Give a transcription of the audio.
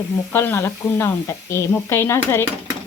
ముక్కలు నలగకుండా ఉంటాయి, ఏ ముక్క అయినా సరే.